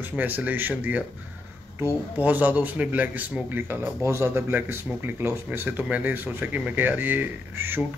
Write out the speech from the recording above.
उसमें एक्सेलरेशन दिया तो बहुत ज़्यादा उसने ब्लैक स्मोक निकाला, बहुत ज़्यादा ब्लैक स्मोक निकला उसमें से। तो मैंने सोचा कि मैं क्या यार ये शूट।